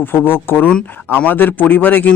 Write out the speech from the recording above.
উপভোগ করুন। আমাদের পরিবারে কিন্তু।